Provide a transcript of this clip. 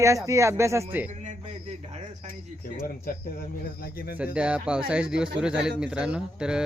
असते, अभ्यास असते. सध्या पावसाळ्याचे दिवस सुरू झालेत मित्रांनो, तर.